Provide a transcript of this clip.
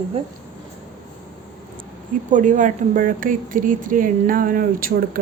ഈ പൊടി വാട്ടുമ്പോഴൊക്കെ ഇത്തിരി ഇത്തിരി എണ്ണ അവനെ ഒഴിച്ചു കൊടുക്കണം.